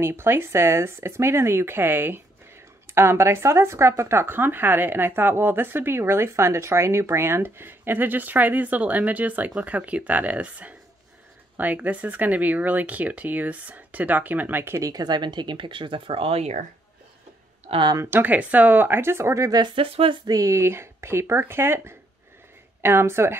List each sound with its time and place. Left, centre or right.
0.0 s speech: right
14.8 s speech: right
18.1 s speech: right
19.5 s speech: right
20.2 s speech: right